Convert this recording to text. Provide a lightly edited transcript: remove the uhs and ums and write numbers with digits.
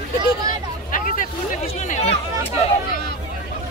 Rakesh, photo खिच्नु न एउटा।